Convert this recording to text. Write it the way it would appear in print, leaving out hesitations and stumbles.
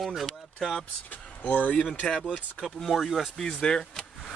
Or laptops or even tablets. A couple more USBs there.